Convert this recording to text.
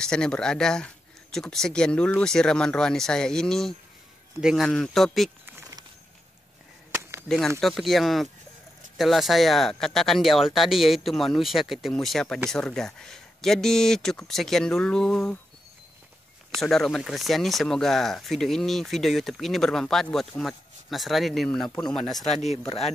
Kristiani berada. Cukup sekian dulu siraman rohani saya ini dengan topik yang telah saya katakan di awal tadi, yaitu manusia ketemu siapa di sorga. Jadi cukup sekian dulu, saudara umat Kristiani. Semoga video YouTube ini bermanfaat buat umat Nasrani dimanapun umat Nasrani berada.